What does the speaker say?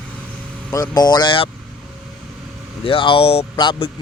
เปิดบ่อเลยครับ เดี๋ยวเอาปลาบึก